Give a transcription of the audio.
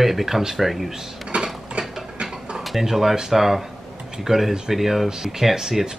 It becomes fair use. Ninja Lifestyle, if you go to his videos, you can't see it's